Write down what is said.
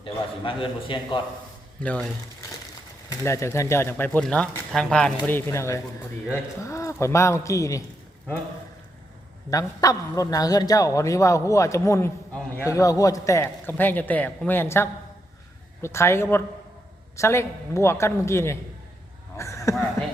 แต่ว่าสิมาเฮือนบ่เชียงก่อน โดยแล้วจากเพื่อนเจ้าจังไปพุ่นเนาะทางผ่านพอดีพี่น้องเอ้ย พุ่นพอดีเลย อ้าข่อยมาเมื่อกี้นี่ เฮ้ย ดังตั้มรถหนาเฮือนเจ้าข่อยนี้ว่าหัวจะมุน เอามา ข่อยว่าหัวจะแตกกำแพงจะแตกบ่แม่นซับรถไถกับรถซาเล้งบวกกันเมื่อกี้นี่ เอาว่าแท้